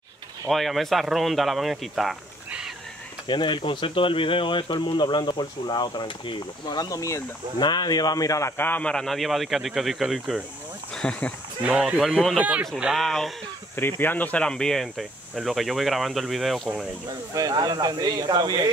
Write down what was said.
Óigame, esa ronda la van a quitar. Tiene el concepto del video es todo el mundo hablando por su lado, tranquilo. Como hablando mierda. Nadie va a mirar la cámara, nadie va a dique, dique, dique, dique. No, todo el mundo por su lado, tripeándose el ambiente, en lo que yo voy grabando el video con ellos. Perfecto, ya entendí, ya está bien.